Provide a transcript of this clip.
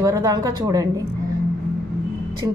చివరిదాకా చూడండి.